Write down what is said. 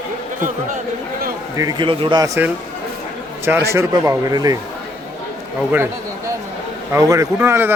खूप 1.5 किलो जुडा असेल. 400 रुपये भाव गेलेले. अवघड आहे, अवघड आहे. कुठून आले?